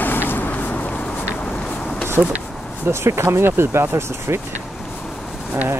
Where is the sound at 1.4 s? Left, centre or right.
Left.